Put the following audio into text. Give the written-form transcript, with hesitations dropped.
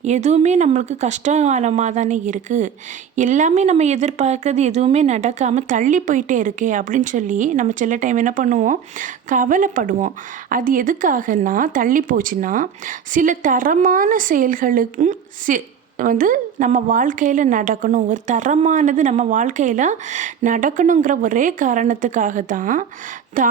எதுவுமே நம்மளுக்கு கஷ்டகாலமாக தானே இருக்குது, எல்லாமே நம்ம எதிர்பார்க்கறது எதுவுமே நடக்காமல் தள்ளி போயிட்டே இருக்கே அப்படின்னு சொல்லி நம்ம சில டைம் என்ன பண்ணுவோம், கவலைப்படுவோம். அது எதுக்காகனா தள்ளி போச்சுன்னா சில தரமான செயல்களுக்கும் வந்து நம்ம வாழ்க்கையில் நடக்கணும், ஒரு தரமானது நம்ம வாழ்க்கையில் நடக்கணுங்கிற ஒரே காரணத்துக்காக தான்.